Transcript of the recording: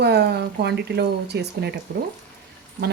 క్వాంటిటీలో చేసుకునేటప్పుడు మనం.